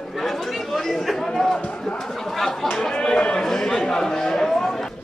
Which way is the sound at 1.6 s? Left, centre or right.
Left.